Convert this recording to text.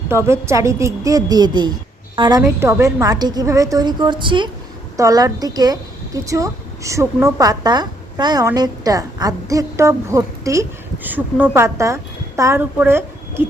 টবের চারিদিক দিয়ে দিয়ে দিই। আর আমি টবের মাটি কিভাবে তৈরি করছি, তলার দিকে কিছু শুকনো পাতা, প্রায় অনেকটা অর্ধেক টব ভর্তি শুকনো পাতা, তার উপরে।